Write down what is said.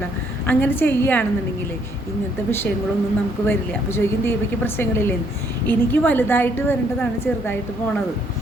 അങ്ങനെ ചെയ്യുകയാണെന്നുണ്ടെങ്കിൽ ഇങ്ങനത്തെ വിഷയങ്ങളൊന്നും നമുക്ക് വരില്ല. അപ്പോൾ ചോദിക്കും ദീപയ്ക്ക് പ്രശ്നങ്ങളില്ലേന്ന്. എനിക്ക് വലുതായിട്ട് വരേണ്ടതാണ് ചെറുതായിട്ട് പോണത്.